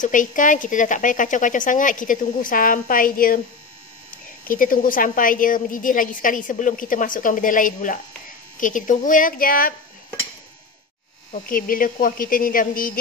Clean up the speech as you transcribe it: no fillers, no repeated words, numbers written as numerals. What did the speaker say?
Masukkan ikan, kita dah tak payah kacau-kacau sangat. Kita tunggu sampai dia mendidih lagi sekali sebelum kita masukkan benda lain pula. Okey, kita tunggu ya kejap. Okey, bila kuah kita ni dah mendidih,